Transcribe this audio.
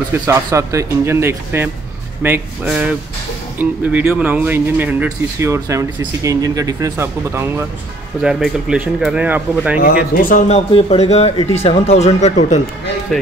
उसके साथ साथ इंजन देख सकते हैं। मैं एक वीडियो बनाऊंगा इंजन में 100 सीसी और 70 सीसी के इंजन का डिफरेंस आपको बताऊंगा। उज़ैर भाई कैलकुलेशन कर रहे हैं, आपको बताएंगे कि 2 साल में आपको ये पड़ेगा 87,000 का टोटल।